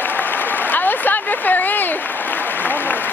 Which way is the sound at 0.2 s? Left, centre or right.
Left.